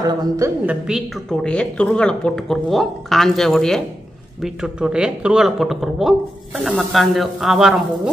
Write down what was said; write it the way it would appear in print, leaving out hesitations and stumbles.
அதில் வந்து இந்த பீட்ரூட்டுடைய துருகலை போட்டுக்கிடுவோம். காஞ்ச உடைய பீட்ரூட்டுடைய துருகலை போட்டுக்கிடுவோம். இப்போ நம்ம காஞ்ச ஆவாரம் பூவும்.